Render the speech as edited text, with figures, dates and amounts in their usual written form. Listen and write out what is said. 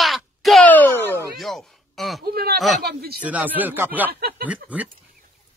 Go! Yo, Se Nazwèl k ap rap. Rip, rip.